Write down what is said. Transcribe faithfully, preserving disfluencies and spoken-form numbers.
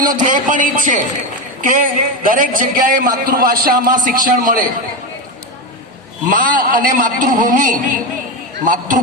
નો ધ્યેય પણ એ જ છે કે દરેક જગ્યાએ માતૃભાષામાં શિક્ષણ મળે. મા અને માતૃભૂમિ, માતૃ.